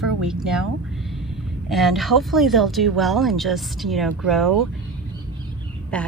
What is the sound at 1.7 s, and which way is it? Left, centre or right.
Speech, centre.